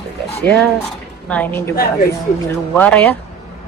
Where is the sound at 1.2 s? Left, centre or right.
Centre.